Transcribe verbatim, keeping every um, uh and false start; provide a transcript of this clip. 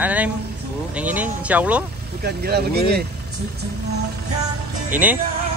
Yang ini insya Allah. Bukan gila begini. Ini.